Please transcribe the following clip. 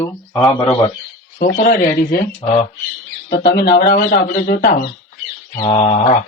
હા, બરોબર. છોકરો રેડી છે. હા. તો તમે નવરા હોય તો આપણે જોતા હો. હા.